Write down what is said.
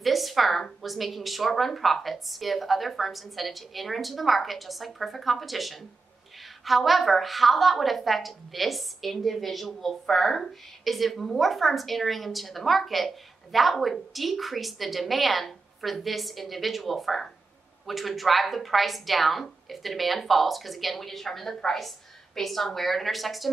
This firm was making short-run profits, give other firms incentive to enter into the market, just like perfect competition. However, how that would affect this individual firm is if more firms entering into the market, that would decrease the demand for this individual firm, which would drive the price down if the demand falls, because again, we determine the price based on where it intersects demand.